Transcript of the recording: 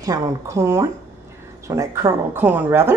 Kerneled corn, so that kernel corn rather.